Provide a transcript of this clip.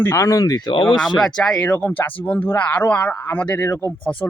আনন্দিত অবশ্যই। আমরা চাই এরকম চাষি বন্ধুরা আরও আমাদের এরকম ফসল।